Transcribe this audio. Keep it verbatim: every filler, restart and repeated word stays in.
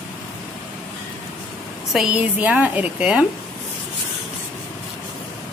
So ஈஸியாக இருக்குது.